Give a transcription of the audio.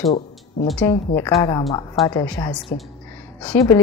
To mutum ya ƙara ma fatar shi haske. Shi.